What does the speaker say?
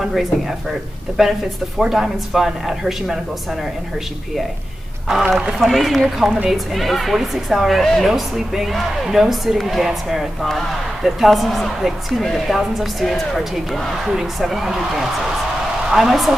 Fundraising effort that benefits the Four Diamonds Fund at Hershey Medical Center in Hershey, PA. The fundraising year culminates in a 46-hour no sleeping, no sitting dance marathon that thousands of students partake in, including 700 dancers. I myself